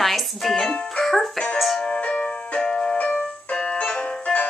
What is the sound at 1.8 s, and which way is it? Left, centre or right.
Music, left.